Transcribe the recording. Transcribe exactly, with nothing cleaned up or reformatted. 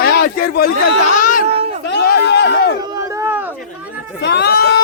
వచ్చారు పోలీసులు sir. Sir.